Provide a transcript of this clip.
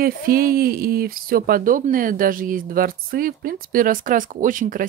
Феи и все подобное, даже есть дворцы. В принципе, раскраска очень красивая.